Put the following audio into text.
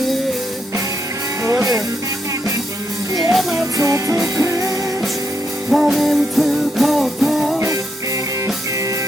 O nie. Nie ma co tu kryć, powiem tylko to.